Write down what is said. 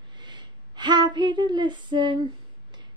Happy to listen.